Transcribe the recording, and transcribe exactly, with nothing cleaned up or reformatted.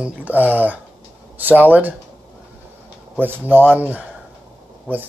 Uh, salad with non with.